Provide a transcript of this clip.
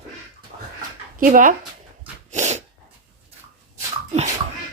কি বাপ?